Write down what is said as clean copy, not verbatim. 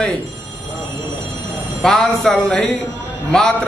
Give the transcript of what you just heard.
नहीं, 5 साल नहीं, मात्र।